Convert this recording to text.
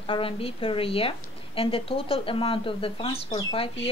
RMB per year, and the total amount of the funds for 5 years.